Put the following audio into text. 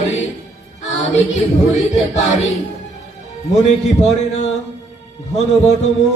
আমি কি ভুলিতে পারি? মনে কি পড়ে না ঘন বটমূল?